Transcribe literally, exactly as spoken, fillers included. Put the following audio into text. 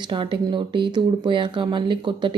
స్టార్టింగ్లో టీత్ ఊడిపోయాక మళ్ళీ కొత్త.